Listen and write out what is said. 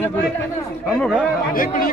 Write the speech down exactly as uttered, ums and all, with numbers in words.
थांबू का? एक मिनिट.